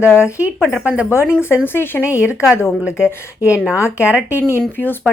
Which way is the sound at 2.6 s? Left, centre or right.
Centre.